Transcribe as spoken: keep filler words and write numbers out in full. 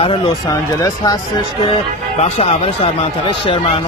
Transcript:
لس آنجلس هستش که بخش اولش در منطقه شرمن.